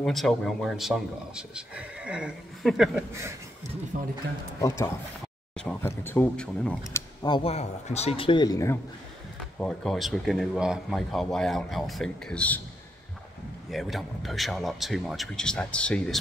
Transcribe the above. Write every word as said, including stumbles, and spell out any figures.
No one told me I'm wearing sunglasses. You find it dark? I don't. I've had my torch on, innit? Oh wow, I can see clearly now. Right guys, we're going to uh, make our way out now, I think, because yeah, we don't want to push our luck too much. We just had to see this.